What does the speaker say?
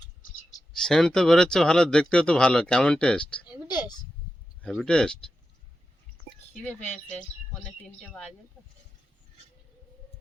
Saint তো বেরোচ্ছে ভালো, দেখতেও তো ভালো। কেমন test? Heavy taste. Heavy taste. খিদে পেয়েছে, 2:45 বাজে তো।